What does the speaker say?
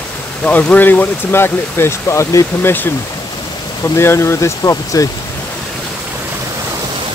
that I've really wanted to magnet fish, but I'd need permission from the owner of this property.